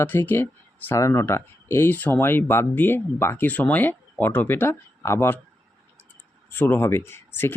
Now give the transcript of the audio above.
থেকে 9:30 এই সময় বাদ দিয়ে বাকি সময়ে অটোপেটা আবার শুরু হবে।